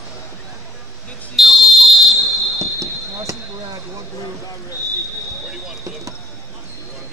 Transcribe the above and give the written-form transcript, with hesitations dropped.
I see red, one blue. Where do you want it, blue?